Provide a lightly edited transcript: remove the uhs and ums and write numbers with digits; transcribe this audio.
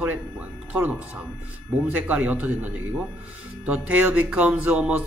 털은 없지 참. 몸 색깔이 옅어진다는 얘기고. The tail becomes almost